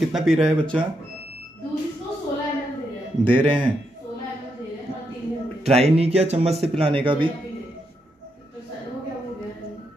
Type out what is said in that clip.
कितना पी रहा है बच्चा? दूध इसको 16 ml दे रहे हैं। दे रहे हैं। 16 ml दे रहे हैं हर 3 घंटे। ट्राई नहीं किया चम्मच से पिलाने का भी? तो हो गया, हो गया।